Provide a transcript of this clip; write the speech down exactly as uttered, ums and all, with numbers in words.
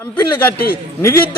కంపెనీలు కట్టి నిరుద్యోగ.